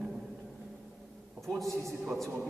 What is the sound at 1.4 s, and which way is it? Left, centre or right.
Speech, centre.